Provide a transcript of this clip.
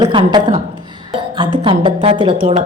കണ്ടെത്തണം. അത് കണ്ടെത്താത്തിടത്തോളം.